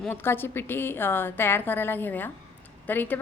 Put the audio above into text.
मोदकाची पिठी तयार करायला घेऊया. तर इथे.